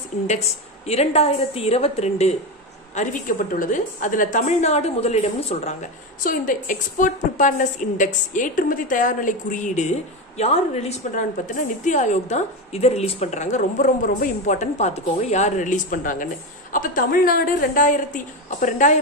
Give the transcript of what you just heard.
Index 2022 அறிவிக்கப்பட்டுள்ளது. அதுல தமிழ்நாடு முதலிடம்னு சொல்றாங்க. ஸோ இந்த export preparedness index, ஏற்றுமதி தயார்நிலை குறியீடு யார் ரிலீஸ் பண்றான்னு பார்த்தீங்கன்னா நித்தி ஆயோக் தான் இதை ரிலீஸ் பண்றாங்க. ரொம்ப ரொம்ப ரொம்ப இம்பார்ட்டன்ட், பார்த்துக்கோங்க யார் ரிலீஸ் பண்றாங்கன்னு. அப்ப தமிழ்நாடு 2000 அப்ப.